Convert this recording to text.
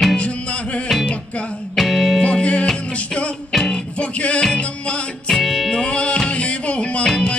Жена рыбака, воина ждет, воина мать, ну а его мама.